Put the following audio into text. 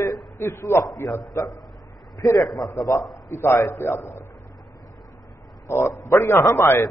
इस वक्त की हद तक फिर एक मरतबा इस आयत पे आप गौर करें, और बड़ी अहम आयत।